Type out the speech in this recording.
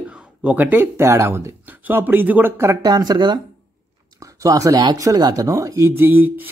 ఒకటి తేడా ఉంది. సో అప్పుడు ఇది కూడా కరెక్ట్ ఆన్సర్ కదా. సో అసలు యాక్చువల్గా అతను ఈ